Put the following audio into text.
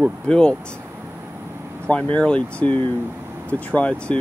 Were built primarily to try to